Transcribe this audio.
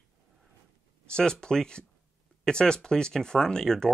It says please confirm that your door